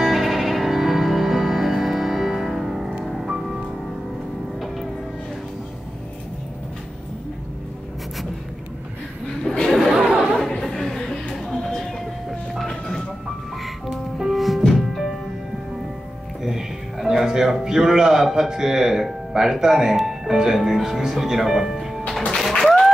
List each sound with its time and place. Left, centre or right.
0.0 s music: centre
9.4 s chatter: centre
9.9 s chatter: centre
10.9 s a sound: centre
12.3 s vehicle: centre
13.8 s music: centre
16.4 s music: centre
18.3 s speech: centre
22.4 s music: centre